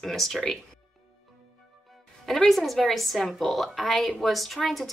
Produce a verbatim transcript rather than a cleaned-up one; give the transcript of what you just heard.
Mystery. And the reason is very simple. I was trying to